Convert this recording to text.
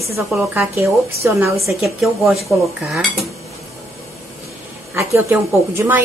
Precisa colocar aqui, é opcional, isso aqui é porque eu gosto de colocar. Aqui eu tenho um pouco de